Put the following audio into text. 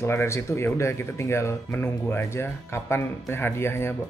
Setelah dari situ ya udah kita tinggal menunggu aja kapan hadiahnya.